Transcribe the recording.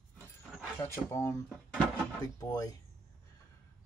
Ketchup on, big boy.